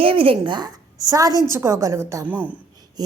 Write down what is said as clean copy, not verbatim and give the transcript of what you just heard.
ఏ విధంగా సాధించుకోగలుగుతాము?